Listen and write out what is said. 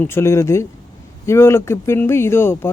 சொல்கிறது, இவைகளுக்கு பின்பு இதோ.